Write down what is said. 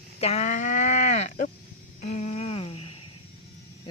จ้า อึ๊บ